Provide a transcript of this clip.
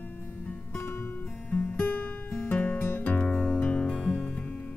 (no speech)